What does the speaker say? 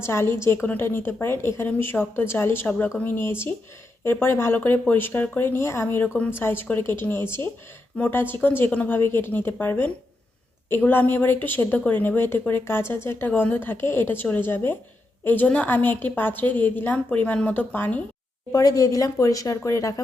জালি যে কোনোটা নিতে পারেন। এখানে আমি শক্ত জালি সব রকমই নিয়েছি। এরপরে ভালো করে পরিষ্কার করে নিয়ে আমি এরকম সাইজ করে কেটে নিয়েছি। মোটা চিকন যে কোনোভাবে কেটে নিতে পারবেন। এগুলো আমি এবার একটু সেদ্ধ করে নেব, এতে করে কাঁচা যে একটা গন্ধ থাকে এটা চলে যাবে। এই জন্য আমি একটি পাত্রে দিয়ে দিলাম পরিমাণ মতো পানি। এরপরে দিয়ে দিলাম পরিষ্কার করে রাখা।